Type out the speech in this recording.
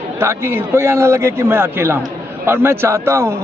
ताकि इनको यह ना लगे कि मैं अकेला हूँ। और मैं चाहता हूँ।